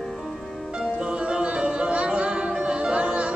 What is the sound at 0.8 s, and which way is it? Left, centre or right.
Music, right.